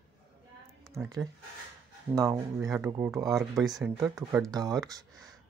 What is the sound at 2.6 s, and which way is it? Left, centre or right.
Speech, centre.